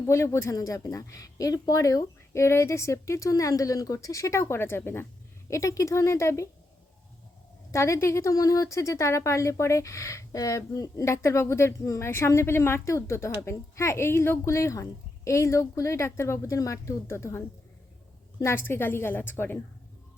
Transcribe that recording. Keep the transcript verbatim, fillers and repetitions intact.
বলে বোঝানো যাবে না। এরপরেও এরা এদের সেফটির জন্য আন্দোলন করছে, সেটাও করা যাবে না। এটা কী ধরনের দাবি? তাদের দেখে তো মনে হচ্ছে যে তারা পারলে পরে ডাক্তারবাবুদের সামনে পেলে মারতে উদ্যত হবেন। হ্যাঁ, এই লোকগুলোই হন, এই লোকগুলোই ডাক্তারবাবুদের মারতে উদ্যত হন, নার্সকে গালিগালাজ করেন।